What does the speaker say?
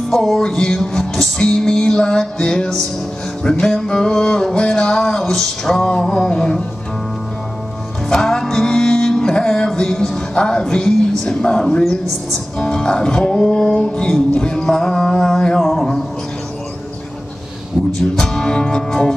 For you to see me like this. Remember when I was strong. If I didn't have these IVs in my wrists, I'd hold you in my arms. Would you leave the